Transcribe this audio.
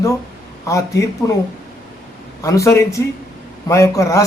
ఆ తీర్పును అనుసరించి మా యొక్క రాష్ట్ర.